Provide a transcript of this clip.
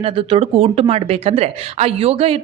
ಏನಾದರೂ ತೊಡಕು ಉಂಟು ಮಾಡಬೇಕಂದ್ರೆ ಆ ಯೋಗ.